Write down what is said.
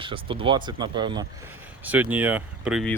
120, напевно. Сьогодні я привіз.